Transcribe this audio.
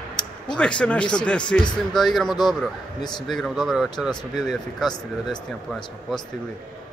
Uvek se nešto desi. Mislim da igramo dobro. Mislim da igramo dobro. Večeras smo bili efikasni, 91 poen smo postigli.